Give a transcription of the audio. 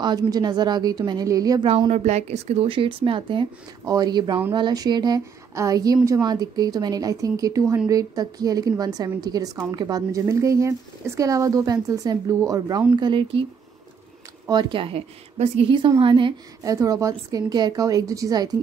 आज मुझे नज़र आ गई तो मैंने ले लिया। ब्राउन और ब्लैक इसके दो शेड्स में आते हैं और ये ब्राउन वाला शेड है। ये मुझे वहाँ दिख गई तो मैंने I think ये 200 तक की है, लेकिन 170 के डिस्काउंट के बाद मुझे मिल गई है। इसके अलावा दो पेंसिल्स हैं ब्लू और ब्राउन कलर की। और क्या है, बस यही सामान है थोड़ा बहुत स्किन केयर का और एक दो चीज़ें I think.